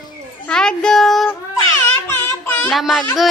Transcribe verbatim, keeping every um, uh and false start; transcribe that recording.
ಅಗ್ಗು, ನಮ್ಮ ಅಗ್ಗು.